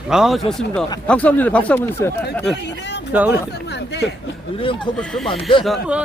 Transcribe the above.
아, 좋습니다. 박수 한번 주세요. 박수 한번 주세요. 네. 자, 우리 일회용 컵을 쓰면 안 돼. 자.